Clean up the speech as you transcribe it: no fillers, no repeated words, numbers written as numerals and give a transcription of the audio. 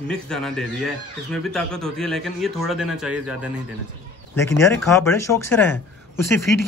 Mix दाना दे दिया है, इसमें भी ताकत होती है, लेकिन ये थोड़ा देना चाहिए, ज़्यादा नहीं देना चाहिए। लेकिन यार ये खा बड़े शौक से रहे हैं, उसी फीड।